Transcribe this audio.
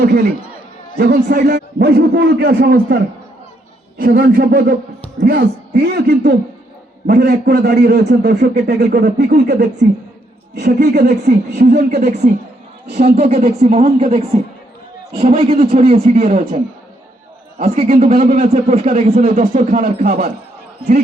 খেলি যখন সাইড মহেশপুর পৌর ক্রীড়া সংস্থার সাধারণ সম্পাদক রিয়াজ, তিনিও কিন্তু মাঠের এক কোণে দাঁড়িয়ে রয়েছেন। দর্শককে ট্যাকেল করে পিকুলকে দেখছি, শাকিলকে দেখছি, সুজনকে দেখছি, শান্তকে দেখছি, মোহনকে দেখছি, সবাই কিন্তু ছড়িয়ে ছিটিয়ে রয়েছেন। আজকে কিন্তু man of the ম্যাচের পুরস্কার রেখেছেন ওই দস্তরখানার খাবার যিনি।